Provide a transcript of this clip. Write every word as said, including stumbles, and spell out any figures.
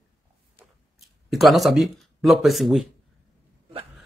Because I not sabi block person way.